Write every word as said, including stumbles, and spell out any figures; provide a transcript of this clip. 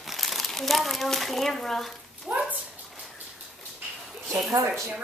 I got my own camera. What? So, Coach.